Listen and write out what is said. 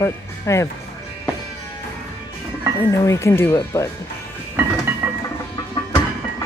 But I know he can do it, but.